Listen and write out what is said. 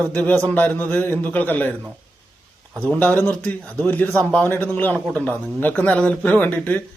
വിദ്യാഭ്യാസം ഉണ്ടായിരുന്നത് ഹിന്ദുക്കൾക്കല്ലായിരുന്നോ? അതുകൊണ്ട് അവരെ നിർത്തി. അത് വലിയൊരു സംഭാവനയായിട്ട് നിങ്ങൾ കണക്കൂട്ടണ്ട. നിങ്ങൾക്ക് നിലനിൽപ്പിന് വേണ്ടിയിട്ട്.